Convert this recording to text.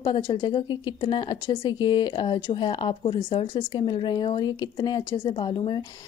पता चल जाएगा कि कितना अच्छे से ये जो है आपको रिजल्ट्स इसके मिल रहे हैं और ये कितने अच्छे से बालों में।